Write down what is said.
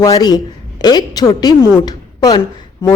ज्वारी एक छोटी मूठ, पण.